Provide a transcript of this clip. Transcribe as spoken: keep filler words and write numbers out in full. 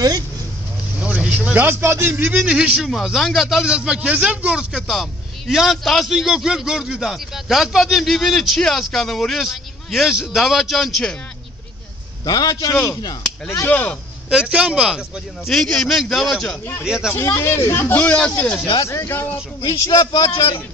Գասպադին Բիբինը հիշում է, զանգ է տալիս, ասում է, քեզ էլ գործ կտամ։ Իրան տասնհինգ հոգու էլ գործ կտամ։ Գասպադին Բիբինը չի հասկանում, որ ես ես դավաճան չեմ։ Դավաճան ինքն է։ Շո, այդքան բան։ Ինքը մենք դավաճան։ При этом Դու ասես։ Ինչն է պատճառ։